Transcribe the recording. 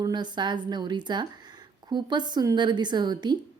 पूर्ण साज नवरीचा खूपच सुंदर दिसत होती.